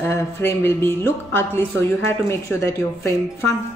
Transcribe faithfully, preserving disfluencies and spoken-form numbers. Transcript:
uh, frame will be look ugly. So you have to make sure that your frame front